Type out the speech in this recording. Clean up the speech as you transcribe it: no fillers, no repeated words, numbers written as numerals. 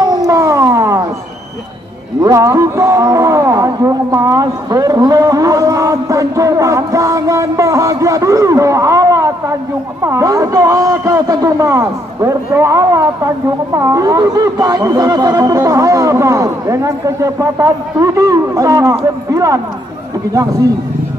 Mas. Ya, Tanjung Mas. Berdoalah Tanjung Mas, jangan bahagia dulu. Berdoalah Tanjung Emas. Berdoa kau Tanjung Mas. Berdoalah Tanjung Emas. Ini kita ini sangat-sangat berbahaya, Pak. Dengan kecepatan 769. Bikin sih.